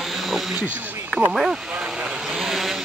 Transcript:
Oh, Jesus. Come on, man.